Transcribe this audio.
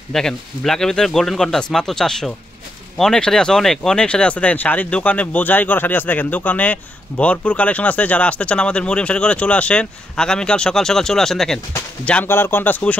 দেখেন ব্ল্যাকের ভিতরে গোল্ডেন কন্ট্রাস্ট, মাত্র 400। অনেক শাড়ি আছে, অনেক অনেক শাড়ি আছে। দেখেন শাড়ির দোকানে বোঝাই করা শাড়ি আছে। দেখেন দোকানে ভরপুর কালেকশন আছে। যারা আসতে চান আমাদের মরিয়ম শাড়ি করে চলে আসেন, আগামীকাল সকাল সকাল চলে আসেন। দেখেন জাম কালার কন্ট্রাস্ট খুবই।